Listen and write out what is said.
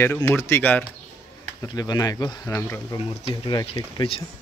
मूर्तिकारहरूले बनाएको राम्रो राम्रो मूर्तिहरू राखिएको रहेछ।